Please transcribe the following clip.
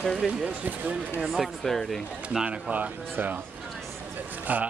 30? Yeah, 6:30, 6:30, 9 o'clock. So.